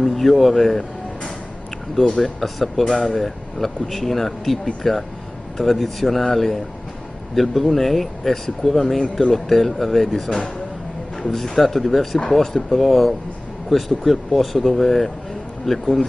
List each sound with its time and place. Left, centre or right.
0.0 s speech: centre
2.0 s speech: left
2.2 s speech: centre
8.6 s speech: left
9.3 s speech: centre